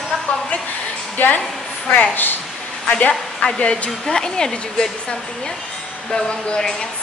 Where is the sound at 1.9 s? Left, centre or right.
Left.